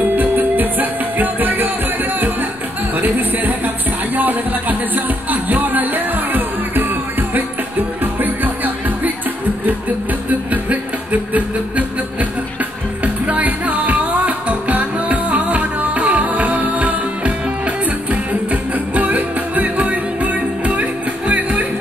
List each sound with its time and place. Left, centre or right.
0.1 s music: right
3.0 s music: right
10.5 s a sound: right
13.0 s music: right